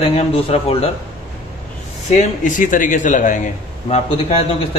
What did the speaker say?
करेंगे हम दूसरा फोल्डर सेम इसी तरीके से लगाएंगे। मैं आपको दिखा देता हूँ किस।